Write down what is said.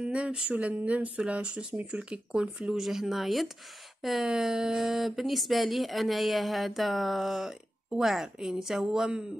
النمش ولا النمس ولا شنو سميتو اللي كيكون في الوجه نايض. بالنسبة ليه انايا هذا واعر، يعني حتى هو.